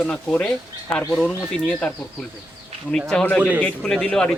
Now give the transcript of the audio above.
করে তারপর অনুমতি নিয়ে তারপর খুলবে। উনি ইচ্ছা হলো গেট খুলে দিল আর।